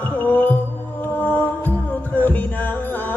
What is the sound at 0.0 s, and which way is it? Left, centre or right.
Music, left.